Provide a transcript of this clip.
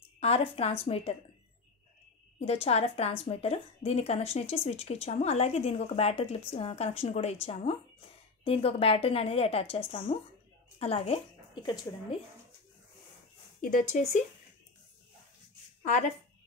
RF transmitter, ఇది వచ్చి RF transmitter. దీని కనెక్షన్ ఇచ్చి స్విచ్కి ఇచ్చాము. అలాగే దీనికి ఒక battery clips connection కూడా ఇచ్చాము. దీనికి ఒక బ్యాటరీని అనేది అటాచ్ చేస్తాము. అలాగే ఇక్కడ చూడండి, ఇది వచ్చేసి ఆర్ఎఫ్.